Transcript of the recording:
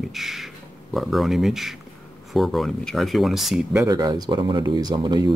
Image, background image, foreground image. Or if you want to see it better, guys, what I'm going to do is I'm going to